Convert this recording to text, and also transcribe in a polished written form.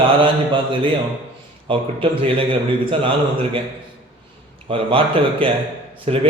ஆராய்ஞ்சு பார்த்ததுலேயும் அவர் குற்றம் செய்யலைங்கிற முடிவுக்கு தான் நானும் வந்திருக்கேன். அவரை மாட்ட வைக்க சில பேர்.